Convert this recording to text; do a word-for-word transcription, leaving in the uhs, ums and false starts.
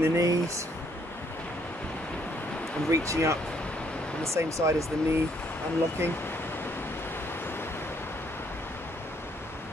The knees and reaching up on the same side as the knee, unlocking.